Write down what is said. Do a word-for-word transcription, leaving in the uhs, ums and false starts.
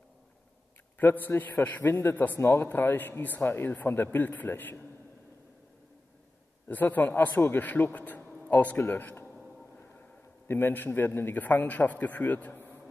Plötzlich verschwindet das Nordreich Israel von der Bildfläche. Es wird von Assur geschluckt, ausgelöscht. Die Menschen werden in die Gefangenschaft geführt.